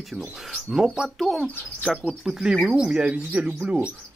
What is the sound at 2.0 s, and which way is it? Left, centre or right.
Speech, centre.